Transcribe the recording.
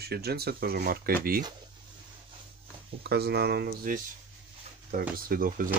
Джинсы тоже марка V. Указана она у нас здесь. Также следов износа.